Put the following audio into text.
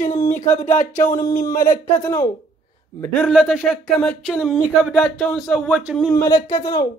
የሚከብዳቸውን የሚመለከት ነው። ምድር ለተሸከመችን የሚከብዳቸውን ሰዎች የሚመለከት ነው።